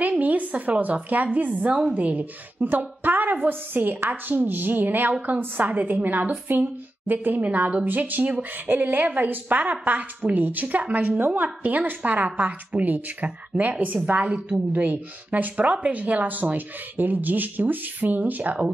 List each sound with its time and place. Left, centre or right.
0.2 s a woman's voice: right